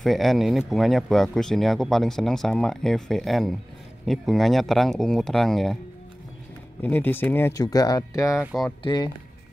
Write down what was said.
EVN ini bunganya bagus, ini aku paling senang sama EVN. Ini bunganya terang, ungu terang ya. Ini di sini juga ada kode.